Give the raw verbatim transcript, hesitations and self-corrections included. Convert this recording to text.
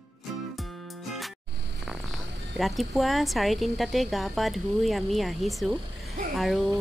ৰাতিপুৱা চাৰে তিনিটাতে গা পা ধুই আমি আহিছোঁ আৰু।